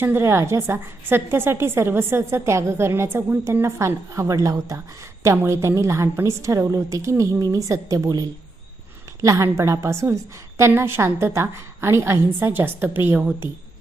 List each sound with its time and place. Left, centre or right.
0.0 s a woman's voice: right